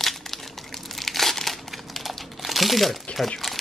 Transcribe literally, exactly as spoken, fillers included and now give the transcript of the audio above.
I think I gotta catch.